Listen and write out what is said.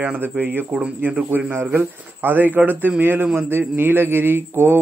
பெய்யக்கூடும் என்று கூறினார்கள். அதைக்கடுத்து மேலும் நீலகிரி,